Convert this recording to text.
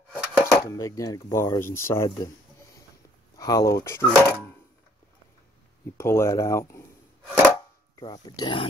The magnetic bars inside the hollow extrusion. You pull that out, drop it down.